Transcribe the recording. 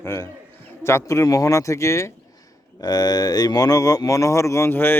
হ্যাঁ, চাঁদপুরের মোহনা থেকে এই মনোহরগঞ্জ হয়ে